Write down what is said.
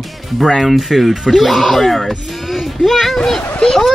Brown food for 24 hours. Brown.